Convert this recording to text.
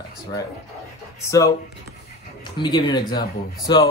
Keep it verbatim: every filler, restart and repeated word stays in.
Right? So let me give you an example. So.